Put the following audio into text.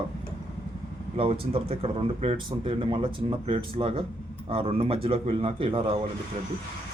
ఇలా వచ్చిన తర్వాత ఇక్కడ రెండు ప్లేట్స్ ఉంటాయండి, మళ్ళీ చిన్న ప్లేట్స్ లాగా ఆ రెండు మధ్యలోకి వెళ్ళినాక ఇలా రావాలండి థ్రెడ్.